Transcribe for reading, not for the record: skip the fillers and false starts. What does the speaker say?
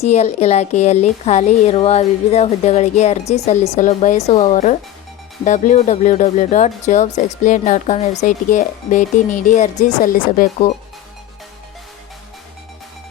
ಇಲಾಖೆಯಲ್ಲಿ ಖಾಲಿ ಇರುವ ವಿವಿಧ ಹುದ್ದೆಗಳಿಗೆ ಅರ್ಜಿ ಸಲ್ಲಿಸಲು ಬಯಸುವವರು www.jobsexplained.com ವೆಬ್ಸೈಟ್ಗೆ ಭೇಟಿ ನೀಡಿ ಅರ್ಜಿ ಸಲ್ಲಿಸಬೇಕು.